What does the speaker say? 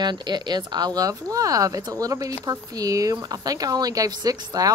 And it is I Love Love. It's a little bitty perfume. I think I only gave 6,000.